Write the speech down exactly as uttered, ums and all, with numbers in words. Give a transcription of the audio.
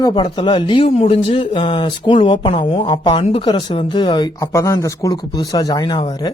படத்துல லீவ் முடிஞ்சு school open ஆகும். அப்ப அன்புக்கரசு வந்து அப்பதான் இந்த ஸ்கூலுக்கு புதுசா ஜாயின் ஆவாரு.